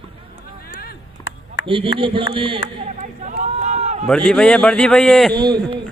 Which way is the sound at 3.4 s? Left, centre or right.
Right.